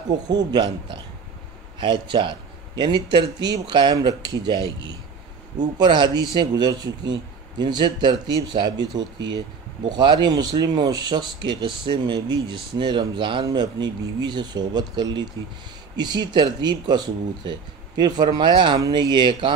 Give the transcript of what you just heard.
को खूब जानता है। आयत 4, यानी तरतीब कायम रखी जाएगी। ऊपर हदीसें गुजर चुकी जिनसे तरतीब साबित होती है। बुखारी मुस्लिम में उस शख्स के किस्से में भी जिसने रमज़ान में अपनी बीवी से सोहबत कर ली थी, इसी तरतीब का सबूत है। फिर फरमाया, हमने ये अहकाम।